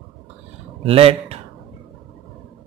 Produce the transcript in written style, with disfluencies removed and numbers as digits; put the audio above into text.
Let.